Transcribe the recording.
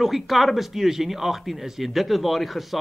Nog nie kar bestuur as jy nie 18 is nie. En dit is waar die gesag